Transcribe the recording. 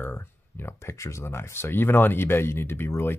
You know, pictures of the knife. So even on eBay, you need to be really